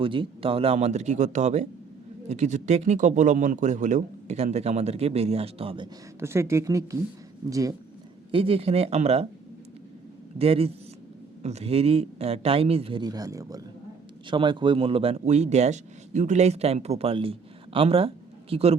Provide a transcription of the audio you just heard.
বুঝি, তাহলে আমাদের কি করতে হবে? যে কিছু টেকনিক অবলম্বন করে হলেও এখান থেকে আমাদেরকে বেরিয়ে আসতে হবে। তো সেই টেকনিক কি? যে এই যে এখানে আমরা there is very time is very valuable, সময় খুবই মূল্যবান। We dash utilize time properly. আমরা কি করব?